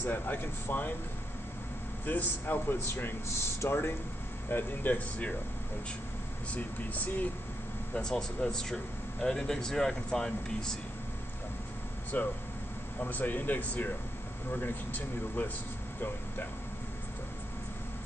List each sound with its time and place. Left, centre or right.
0.1 s speech: left
2.0 s speech: left
4.5 s speech: left
6.5 s speech: left
7.9 s speech: centre
12.1 s speech: left